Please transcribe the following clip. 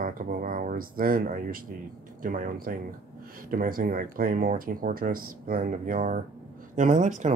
A couple of hours, then I usually do my own thing. Do my thing like playing more Team Fortress, playing the VR. Yeah, my life's kind of